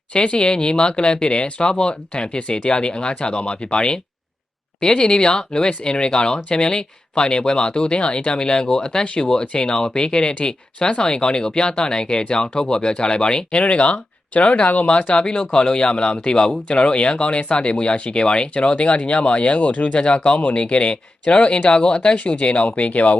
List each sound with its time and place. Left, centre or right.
0.1 s speech: left
9.0 s speech: left
14.8 s speech: left